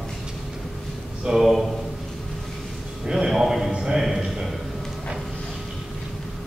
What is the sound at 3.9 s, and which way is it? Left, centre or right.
Music, centre.